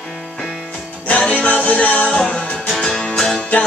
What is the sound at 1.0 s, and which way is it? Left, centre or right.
Music, left.